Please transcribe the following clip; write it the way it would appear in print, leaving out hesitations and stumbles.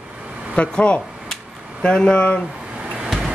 The claw. Then.